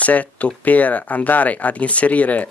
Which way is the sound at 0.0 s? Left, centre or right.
Left.